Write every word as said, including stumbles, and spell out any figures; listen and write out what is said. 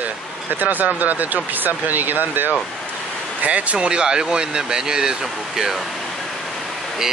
베트남 사람들한테는 좀 비싼 편이긴 한데요. 대충 우리가 알고 있는 메뉴에 대해서 좀 볼게요.